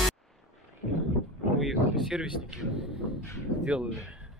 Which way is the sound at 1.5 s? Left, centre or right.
Centre.